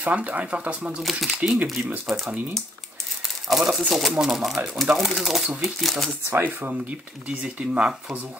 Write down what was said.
Fand einfach, dass man so ein bisschen stehen geblieben ist bei Panini. Aber das ist auch immer normal. Und darum ist es auch so wichtig, dass es zwei Firmen gibt, die sich den Markt versuchen.